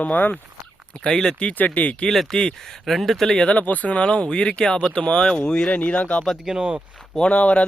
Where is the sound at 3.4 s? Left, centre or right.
Left.